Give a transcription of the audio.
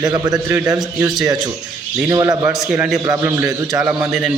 లేకపోతే 3 times use చేయొచ్చు. దీనివల్ల బర్డ్స్కి ఎలాంటి ప్రాబ్లం లేదు. చాలామంది నేను.